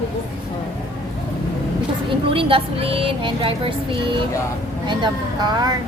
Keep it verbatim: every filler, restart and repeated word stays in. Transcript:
So, because including gasoline and driver's fee Yeah. and the car.